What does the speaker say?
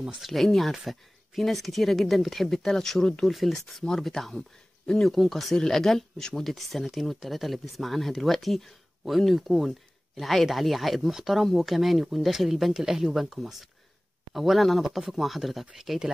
مصر، لاني عارفه في ناس كتيرة جدا بتحب الثلاث شروط دول في الاستثمار بتاعهم، انه يكون قصير الأجل مش مده السنتين والثلاثة اللي بنسمع عنها دلوقتي، وانه يكون العائد عليه عائد محترم، وكمان يكون داخل البنك الأهلي وبنك مصر. اولا أنا بتفق مع حضرتك في حكاية.